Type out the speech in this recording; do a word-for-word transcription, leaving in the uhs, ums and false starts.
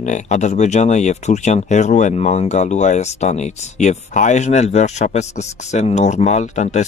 է։ Ադրբեջանը եւ Թուրքիան հեռու են ման գալու Հայաստանից, եւ հայերն էլ վերջապես կսկսեն նորմալ տնտես։